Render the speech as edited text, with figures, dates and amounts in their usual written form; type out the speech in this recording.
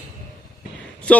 So